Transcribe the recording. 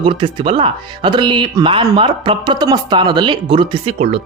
ಗುರುತಿಸ್ತೀವಲ್ಲ, ಅದರಲ್ಲಿ ಮ್ಯಾನ್ಮಾರ್ ಪ್ರಪ್ರಥಮ ಸ್ಥಾನದಲ್ಲಿ ಗುರುತಿಸಿಕೊಳ್ಳುತ್ತೆ.